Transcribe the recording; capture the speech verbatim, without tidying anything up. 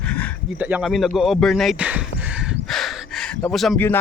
Dito yan kami nag-overnight. Tapos ang view.